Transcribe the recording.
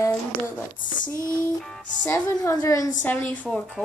And let's see, 774 coins.